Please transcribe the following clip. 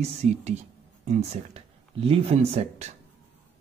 Insect, leaf insect.